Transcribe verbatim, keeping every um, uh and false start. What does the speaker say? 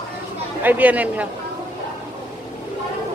Ahí viene, mira.